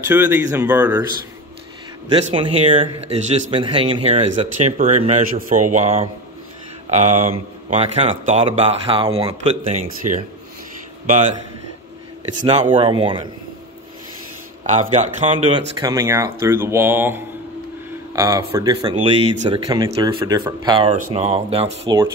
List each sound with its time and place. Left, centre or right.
0.0 s speech: centre
2.1 s a man's voice: right
12.4 s a man's voice: right
14.6 s a man's voice: right
15.8 s speech: centre
20.9 s a man's voice: right